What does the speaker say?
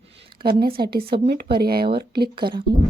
करण्यासाठी सबमिट पर्यायावर क्लिक करा.